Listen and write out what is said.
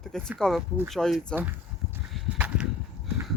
Таке цікаве виходить.